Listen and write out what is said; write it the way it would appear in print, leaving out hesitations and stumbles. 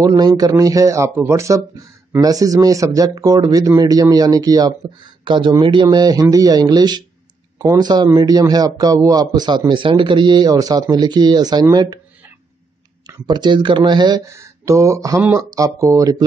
नहीं करनी है। आप व्हाट्सएप मैसेज में subject code with medium, यानी कि आपका जो मीडियम है हिंदी या इंग्लिश, कौन सा मीडियम है आपका, वो आप साथ में सेंड करिए और साथ में लिखिए असाइनमेंट परचेज करना है, तो हम आपको रिप्लाई।